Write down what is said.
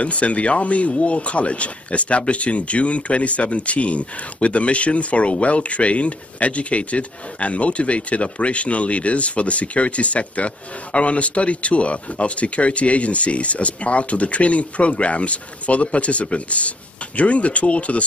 In the Army War College, established in June 2017 with the mission for a well-trained, educated and motivated operational leaders for the security sector, are on a study tour of security agencies as part of the training programs for the participants. During the tour to the